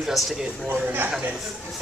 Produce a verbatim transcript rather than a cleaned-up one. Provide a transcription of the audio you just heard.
Investigate more and kind of.